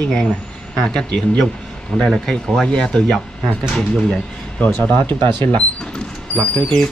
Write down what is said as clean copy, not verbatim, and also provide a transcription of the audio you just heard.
Ngang này ha, các anh chị hình dung. Còn đây là cây cổ AZA từ dọc ha, các anh chị hình dung vậy. Rồi sau đó chúng ta sẽ lật cái.